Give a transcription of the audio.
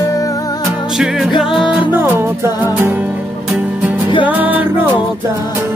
Чи гарно так, гарно так.